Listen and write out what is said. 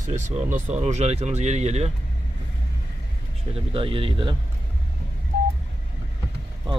Süresi var. Ondan sonra orijinal ekranımız geri geliyor. Şöyle bir daha geri gidelim.